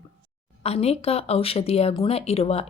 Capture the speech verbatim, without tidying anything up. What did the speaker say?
ಅನೇಕ ಔಷಧೀಯ ಗುಣ ಇರುವ.